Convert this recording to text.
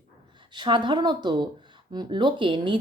সাধারণত লোকে।